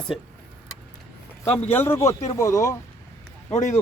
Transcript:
ತಮ್ಗೆಲ್ರಿಗೂ ಗೊತ್ತಿರ್ಬೋದು ನೋಡಿ, ಇದು.